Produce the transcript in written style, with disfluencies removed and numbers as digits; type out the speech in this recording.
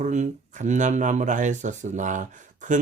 푸른 감람나무라 하였었으나 큰.